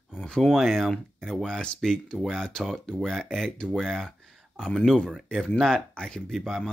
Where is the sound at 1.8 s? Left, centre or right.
Centre.